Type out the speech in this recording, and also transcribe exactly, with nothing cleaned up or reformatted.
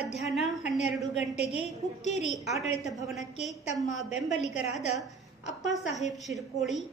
ಮಧ್ಯಾಹ್ನ ಹನ್ನೆರಡು ಗಂಟೆಗೆ ಹುಕ್ಕೇರಿ ಆಡಳಿತ ಭವನಕ್ಕೆ ತಮ್ಮ ಬೆಂಬಲಿಗರಾದ ಅಪ್ಪಾಸಾಹೇಬ್ ಶಿರ್ಕೋಳಿ.